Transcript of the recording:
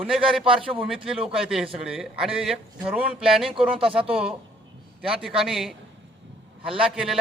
गुन्हेगारी पार्श्वभूमीतली लोक आहेत हे सगळे आणि एक ठरवून प्लॅनिंग करून तसा तो त्या ठिकाणी हल्ला केलेला.